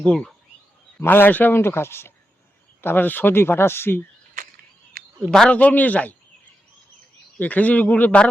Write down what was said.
গুড় মালয়েশিয়া পর্যন্ত খাচ্ছে, তারপরে সৌদি পাঠাচ্ছি, ভারতেও নিয়ে যাই এই খেজুর গুড়। ভারত।